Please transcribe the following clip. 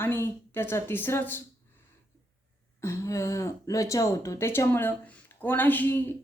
आणि त्याचा तिसराच लोचा होतो. त्याच्यामुळं कोणाशी.